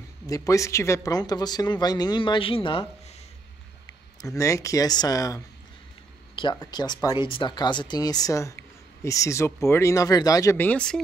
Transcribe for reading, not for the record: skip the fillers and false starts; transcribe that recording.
Depois que estiver pronta, você não vai nem imaginar, né, que as paredes da casa têm esse isopor. E na verdade é bem assim.